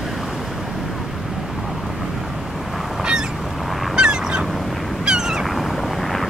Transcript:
(no speech)